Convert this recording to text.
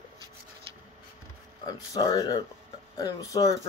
I'm sorry for.